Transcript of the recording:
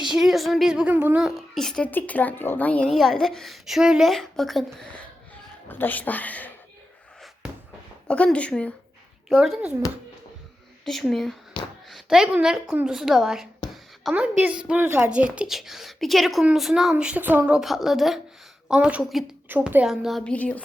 Şişiriyorsunuz. Biz bugün bunu istettik Trendyol'dan, yeni geldi. Şöyle bakın arkadaşlar. Bakın düşmüyor. Gördünüz mü? Düşmüyor. Tabii bunların kumlusu da var. Ama biz bunu tercih ettik. Bir kere kumlusunu almıştık, sonra o patladı. Ama çok çok dayandı, bir yıl.